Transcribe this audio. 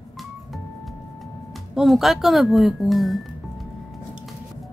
너무 깔끔해 보이고.